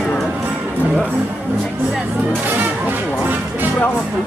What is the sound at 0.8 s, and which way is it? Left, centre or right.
Speech, right.